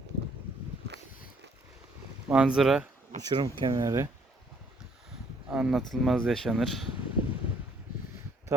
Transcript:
Manzara uçurum kenarı. Anlatılmaz yaşanır.